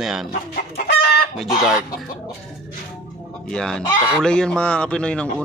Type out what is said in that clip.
Na yan. Medyo dark. Yan. Kakulay yan mga Kapinoy ng